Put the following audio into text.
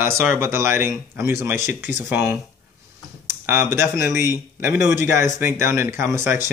Sorry about the lighting. I'm using my shit piece of phone. But definitely let me know what you guys think down in the comment section.